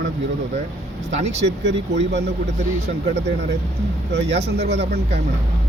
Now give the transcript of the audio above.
विरोध होत आहे. स्थानिक शेतकरी, कोळी बांधव कुठेतरी संकटात येणार आहेत, तर या संदर्भात आपण काय म्हणाल?